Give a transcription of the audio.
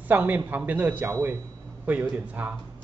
上面旁边那个脚位会有点差。